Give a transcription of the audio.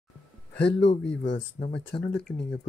Hello viewers, நம்ம சேனலுக்கு நீங்கள்.